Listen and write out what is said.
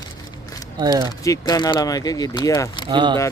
آیا۔ چکن والا میں کہ گھدی آ، ہاں۔ کھلدا۔